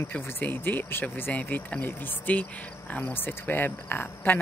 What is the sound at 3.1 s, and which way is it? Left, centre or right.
Speech, left.